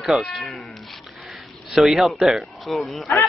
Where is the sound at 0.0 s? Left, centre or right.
Centre.